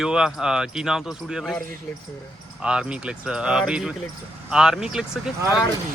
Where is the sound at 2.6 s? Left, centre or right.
Centre.